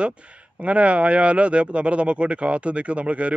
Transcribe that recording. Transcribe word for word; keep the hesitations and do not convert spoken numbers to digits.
അങ്ങനെ ആയാൽ തമ്പുരാൻ നമുക്ക് വേണ്ടി കാത്തു നിൽക്കും. നമ്മൾ കയറി.